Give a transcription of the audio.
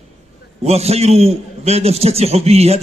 وخير ما نفتتح به هذا.